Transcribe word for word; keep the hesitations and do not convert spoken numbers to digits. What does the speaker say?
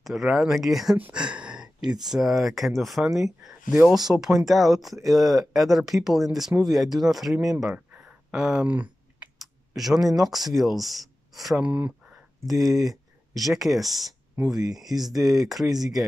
Run again. It's uh, kind of funny. They also point out uh, other people in this movie I do not remember. Um, Johnny Knoxville's from the Jackass movie. He's the crazy guy.